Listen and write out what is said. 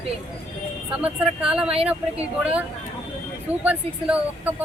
సంవత్సర కాలం అయినప్పటికీ కూడా సూపర్ 6లో ఒక్క